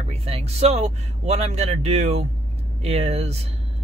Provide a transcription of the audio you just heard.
Everything. So what I'm going to do is